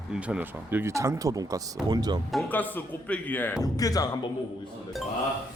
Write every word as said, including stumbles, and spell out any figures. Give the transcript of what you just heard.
인천에서. 여기 장터 돈가스 본점 돈가스 꽃배기에 육개장 한번 먹어보겠습니다. 아.